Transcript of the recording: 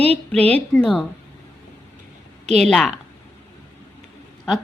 अनेक प्रयत्न केला.